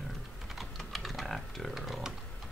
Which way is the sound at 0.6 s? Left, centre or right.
Centre.